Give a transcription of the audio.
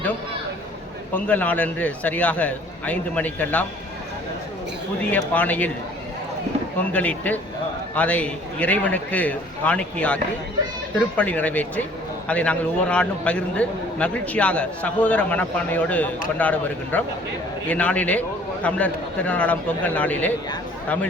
பொங்கல் நாளன்று சரியாக 5 மணிக்கெல்லாம் புதிய பானையில் பொங்கலிட்டு அதை இறைவனுக்கு காணிக்கையாக்கி திருப்பலி நிறைவேற்றி அதை நாங்கள் ஒவ்வொரு ஆண்டும் பகிர்ந்து மகிழ்ச்சியாக சகோதர மனப்பான்மையோடு கொண்டாட வருகின்றோம். இந்நாளிலே தமிழர் திருநாளாம் பொங்கல் நாளிலே தமிழ்.